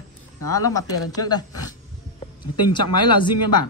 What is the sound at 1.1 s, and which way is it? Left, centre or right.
Speech, centre.